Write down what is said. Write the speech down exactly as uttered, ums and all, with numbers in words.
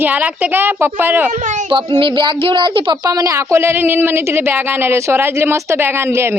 घ्या लागते काय पप्पा? पप मी बॅग घेऊन आली, पप्पा म्हणे अकोल्याला नेन म्हणे तिला बॅग आणायला. स्वराजले मस्त बॅग आणली आम्ही.